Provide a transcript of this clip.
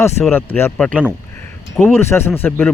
మహాశివరాత్రి ఏర్పాట్లను కొవ్వూరు శాసనసభ్యులు.